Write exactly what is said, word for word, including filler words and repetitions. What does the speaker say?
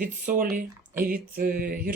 Від солі і від е,